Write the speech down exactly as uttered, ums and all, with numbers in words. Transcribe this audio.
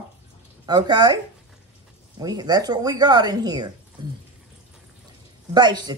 Okay? We, that's what we got in here. Basically.